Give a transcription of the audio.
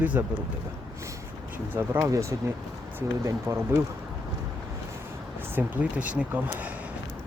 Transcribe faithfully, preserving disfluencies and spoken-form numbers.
Заберу тебе. В общем, забрав, я сьогодні цілий день поробив з цим плиточником.